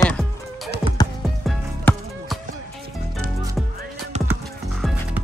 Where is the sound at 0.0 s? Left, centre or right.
Centre.